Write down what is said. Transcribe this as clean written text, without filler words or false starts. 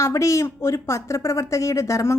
അവിടെയും ഒരു പത്രപ്രവർത്തകയുടെ ധർമ്മം.